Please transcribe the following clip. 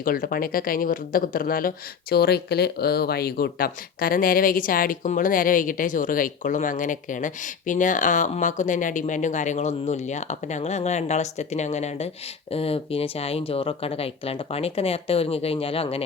പണിയൊക്കെ കഴിഞ്ഞ് വെറുതെ കുത്തിർന്നാലും ചോറ് കഴിക്കൽ വൈകൂട്ടാം. കാരണം നേരെ വൈകി ചായ കുടിക്കുമ്പോൾ നേരെ വൈകിട്ടേ ചോറ് കഴിക്കുള്ളൂ, അങ്ങനെയൊക്കെയാണ്. പിന്നെ ഉമ്മാക്കും തന്നെ ആ ഡിമാൻഡും കാര്യങ്ങളൊന്നുമില്ല. അപ്പം ഞങ്ങൾ രണ്ടാളെ ഇഷ്ടത്തിന് അങ്ങനെയാണ്ട് പിന്നെ ചായയും ചോറൊക്കെയാണ് കഴിക്കലുണ്ട്. പണിയൊക്കെ നേരത്തെ ഒരുങ്ങി കഴിഞ്ഞാലും അങ്ങനെ.